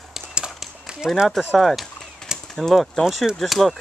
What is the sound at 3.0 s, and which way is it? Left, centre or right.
Speech, centre.